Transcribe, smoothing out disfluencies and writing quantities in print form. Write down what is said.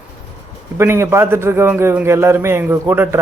இப்போ நீங்கள் பார்த்துட்டு இருக்கவங்க இவங்க எல்லாருமே எங்கள் கூட.